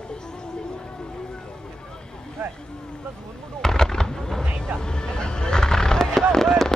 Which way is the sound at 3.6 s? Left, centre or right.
Centre.